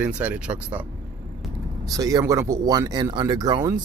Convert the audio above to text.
Inside the truck stop. So here I'm going to put one end on the ground.